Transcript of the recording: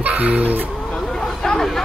You.